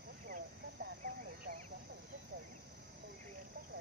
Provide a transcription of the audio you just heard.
Của vụ nên bà con lựa chọn chuẩn bị rất kỹ, ưu tiên các loại.